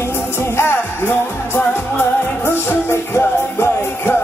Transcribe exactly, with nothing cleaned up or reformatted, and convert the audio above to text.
งงงจังเลยเพราะฉันไม่เคยไม่เคย